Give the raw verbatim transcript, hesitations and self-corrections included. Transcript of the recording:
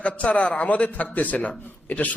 কাচ্চারা আর আমাদের থাকতেছে না। এটা।